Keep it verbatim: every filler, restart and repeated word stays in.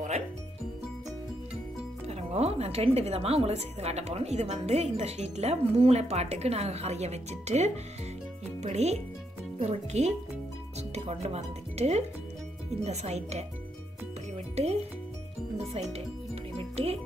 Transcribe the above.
போகிறேன். பாருங்க, நான் ரெண்டு விதமாக உங்களுக்கு செய்து காட்ட போகிறேன். இது வந்து இந்த ஷீட்டில் மூளை பாட்டுக்கு நாங்கள் கறியை வச்சுட்டு இப்படி இறுக்கி சுற்றி கொண்டு வந்துட்டு இந்த சைட்டை இப்படி விட்டு இந்த சைட்டை இப்படி விட்டு.